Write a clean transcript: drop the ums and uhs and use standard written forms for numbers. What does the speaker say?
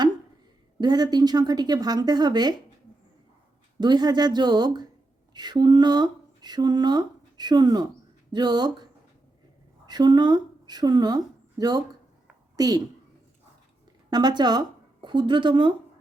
2003 সংখ্যাটিকে ভাঙতে হবে 2000 যোগ 0 0 0 যোগ 0 0 যোগ 3। নাম্বার চ, ক্ষুদ্রতম।